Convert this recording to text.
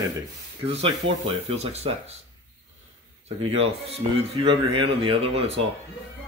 Because it's like foreplay. It feels like sex. It's like when you get all smooth. If you rub your hand on the other one, it's all.